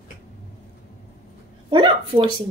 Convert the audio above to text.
We're not forcing.